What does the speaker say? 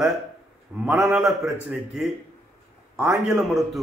மனநல பிரச்சனைக்கு ஆங்கில மருத்துவ.